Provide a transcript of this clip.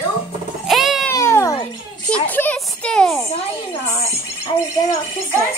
Ew! He kissed it! No, I did not. I did not kiss it.